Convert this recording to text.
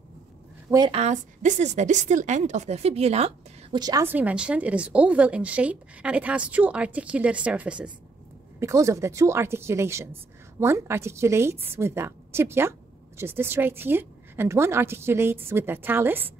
Whereas this is the distal end of the fibula, which, as we mentioned, it is oval in shape and it has two articular surfaces because of the two articulations. One articulates with the tibia, which is this right here, and one articulates with the talus.